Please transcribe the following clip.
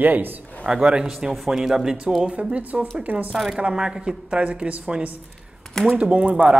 E é isso. Agora a gente tem o fone da Blitzwolf. A Blitzwolf, pra quem não sabe, é aquela marca que traz aqueles fones muito bom e barato.